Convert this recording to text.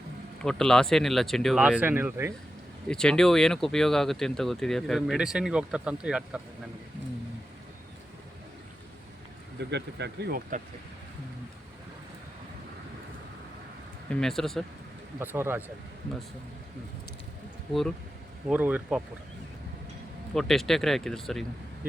ಒಟ್ಟು ಲಾಸ್ ಏನಿಲ್ಲ ಚೆಂಡು ಹೂವು ಬೆಳೆಯೋದ್ರಿಂದ? ಲಾಸ್ ಏನಿಲ್ಲ ರೀ. ಈ ಚೆಂಡು ಹೂವು ಏನಕ್ಕೆ ಉಪಯೋಗ ಆಗುತ್ತೆ ಅಂತ ಗೊತ್ತಿದೆಯಾ? ಇದು ಮೆಡಿಸಿನ್ಗೆ ಹೋಗ್ತತ್ತಂತ ಹೇಳ್ತಾರೆ ನಮಗೆ. ದುಗ್ಗತ್ತಿ ಫ್ಯಾಕ್ಟ್ರಿಗೆ ಹೋಗ್ತತ್ರಿ. ನಿಮ್ಮ ಹೆಸರು ಸರ್? ಬಸವರಾಜ. ಬಸ್. ಊರು? ಊರು ವಿರುಪಾಪುರ. ಒಟ್ಟು ಎಷ್ಟು ಎಕರೆ ಹಾಕಿದ್ರು ಸರ್ ಈಗ?